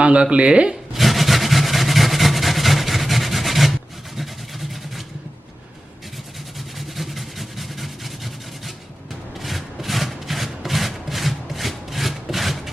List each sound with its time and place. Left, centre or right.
0.0 s speech: right
0.9 s vehicle: centre
6.7 s vehicle: centre
9.4 s wood: centre